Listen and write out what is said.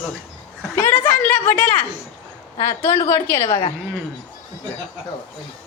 पेढच आणलं बड्डेला. हा, तोंड गोड केलं बघा.